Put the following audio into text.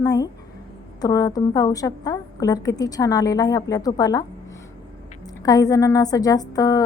नाही. तर तुम्ही पाहू शकता कलर किती छान आलेला आहे आपल्या तुपाला. काही जणांना असं जास्त.